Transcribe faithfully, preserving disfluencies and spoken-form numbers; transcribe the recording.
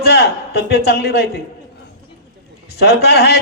जा, तब्येत चांगली राहते. सरकार आहे.